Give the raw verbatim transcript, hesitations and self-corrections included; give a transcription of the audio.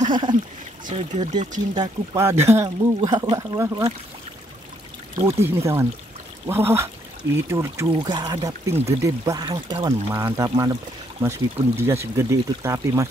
Segede cintaku padamu. Wah, wah, wah, wah. Putih nih kawan. Wah, wah, wah. Itu juga ada pink gede banget kawan. Mantap, mantap. Meskipun dia segede itu tapi masih